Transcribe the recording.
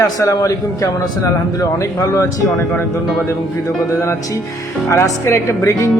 আসসালামু আলাইকুম, কেমন আছেন? আলহামদুলিল্লাহ অনেক ভালো আছি। অনেক অনেক ধন্যবাদ এবং কৃতজ্ঞতা জানাচ্ছি। আর আজকের একটা ব্রেকিং।